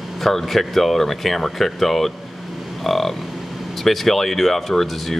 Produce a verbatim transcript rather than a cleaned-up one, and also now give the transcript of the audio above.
card kicked out or my camera kicked out. Um, so basically all you do afterwards is you